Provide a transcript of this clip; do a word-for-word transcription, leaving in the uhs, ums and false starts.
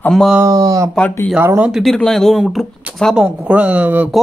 அம்மா பாட்டி யாரோனாலும் திட்டிருக்கலாம், ஏதோ விட்டுரு சாபம்.